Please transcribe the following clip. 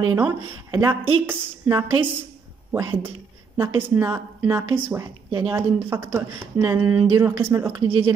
Polynôme على x ناقص واحد ناقص واحد، يعني غادي نديرو القسمة الاقليديه ديال.